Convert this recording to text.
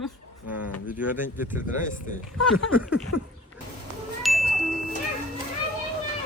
Ha, videoya denk getirdin ha isteği.